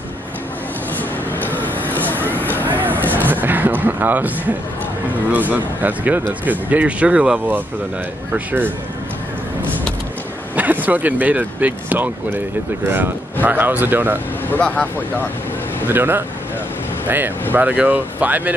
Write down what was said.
How is it? Really good. That's good, that's good. Get your sugar level up for the night, for sure. That's fucking made a big dunk when it hit the ground. All right, how was the donut? We're about halfway done. The donut? Yeah. Damn, we're about to go 5-minute.